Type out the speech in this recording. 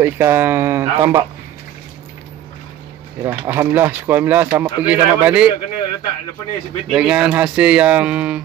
Ikan tambak. Yalah, alhamdulillah, syukur alhamdulillah, selamat pergi selamat balik dengan hasil yang